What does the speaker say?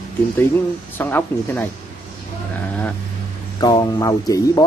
Kim tuyến xoắn ốc như thế này. Đó. Còn màu chỉ bó.